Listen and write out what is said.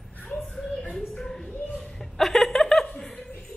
Hi, sweetie. Are you still eating?